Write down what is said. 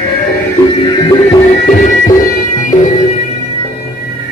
(no speech)